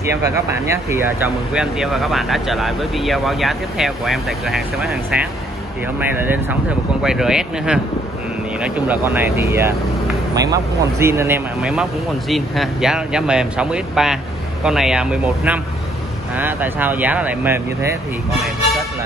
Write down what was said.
Chị em và các bạn nhé, thì chào mừng quý anh chị em và các bạn đã trở lại với video báo giá tiếp theo của em tại cửa hàng xe máy Hoàng Sáng. Thì hôm nay là lên sóng thêm một con quay RS nữa ha. Thì nói chung là con này thì máy móc cũng còn zin anh em ạ, máy móc cũng còn zin ha, giá mềm 60x3. Con này 11 năm. Tại sao giá nó lại mềm như thế? Thì con này rất là